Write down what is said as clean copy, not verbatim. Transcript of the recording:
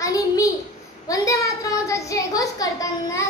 आणि मी वंदे मातरमाचा जयघोष करताना.